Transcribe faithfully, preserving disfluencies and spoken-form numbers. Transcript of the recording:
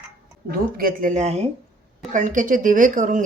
धूप घेतलेले आहे. कणकेचे दिवे करून.